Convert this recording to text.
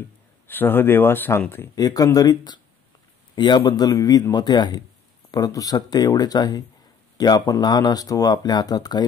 सहदेवास सांगते. एकंदरीत याबद्दल विविध मते आहेत, परंतु सत्य एवढेच आहे की आपण लहान असतो व आपल्या हातात काही.